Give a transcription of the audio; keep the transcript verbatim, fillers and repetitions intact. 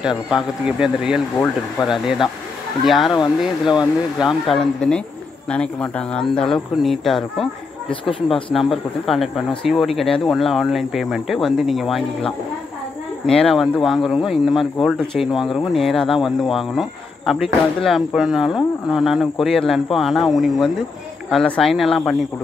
இருக்கும். பார்க்கறதுக்கு எப்படி அந்த ரியல் கோல்டு இருப்பார், அதே தான். இது யாரும் வந்து இதில் வந்து கிராம் கலந்ததுன்னு நினைக்க மாட்டாங்க, அந்த அளவுக்கு நீட்டாக இருக்கும். Description box number கொடுத்து கான்டாக்ட் பண்ணுவோம். சிஓடி கிடையாது, only online payment வந்து நீங்கள் வாங்கிக்கலாம். நேராக வந்து வாங்குறவங்க, இந்த மாதிரி கோல்டு செயின் வாங்குறவங்க நேராக தான் வந்து வாங்கணும். அப்படி இதில் அனுப்பினாலும் நான் நான் கொரியரில் அனுப்புவேன். ஆனால் அவங்க நீங்கள் வந்து அதில் சைன் எல்லாம் பண்ணி கொடு.